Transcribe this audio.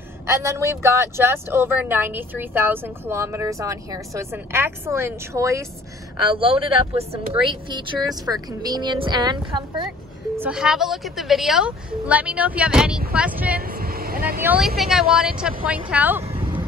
And then we've got just over 93,000 kilometers on here. So it's an excellent choice, loaded up with some great features for convenience and comfort. So have a look at the video. Let me know if you have any questions. And then the only thing I wanted to point out